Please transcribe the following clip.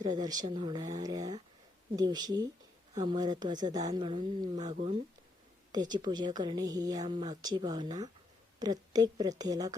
दर्शन होणाऱ्या दिवशी अमरत्वाचं दान म्हणून मागून त्याची पूजा करणे ही यामागची भावना. प्रत्येक प्रथेला.